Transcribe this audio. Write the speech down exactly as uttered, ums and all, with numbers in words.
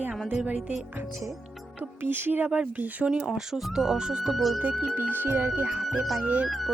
আমাদের বাড়িতেই আছে। তো পিসির আবার ভীষণই অসুস্থ, অসুস্থ বলতে কি পিসির আর কি হাতে পায়ে।